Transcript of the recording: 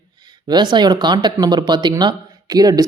விவசாயியோட contact number பார்த்தீங்கன்னா கீழே.